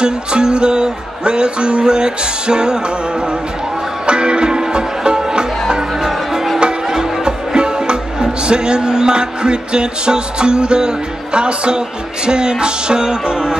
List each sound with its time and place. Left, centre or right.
0.0 s music: right